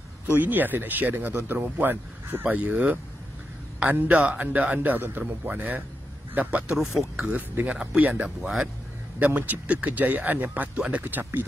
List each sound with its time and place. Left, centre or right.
0.3 s speech: right
6.7 s speech: centre
7.2 s speech: right
8.4 s speech: centre
9.2 s speech: right